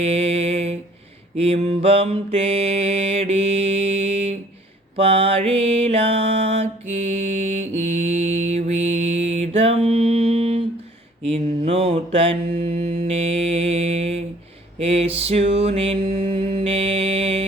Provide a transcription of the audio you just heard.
ഇമ്പം തേടി പാഴിലാക്കി ഈ വീതം ഇന്നു തന്നെ യേശു നിന്നെ.